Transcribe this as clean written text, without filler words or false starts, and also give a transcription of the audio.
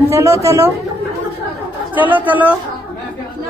चलो चलो चलो चलो।